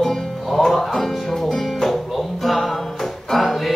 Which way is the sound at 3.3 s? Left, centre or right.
Centre.